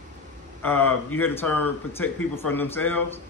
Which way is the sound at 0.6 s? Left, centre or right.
Centre.